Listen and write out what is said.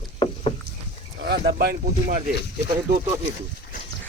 હા, દબાઈને પોતું મારજે, એ પછી ધોતો જ નહીં તું.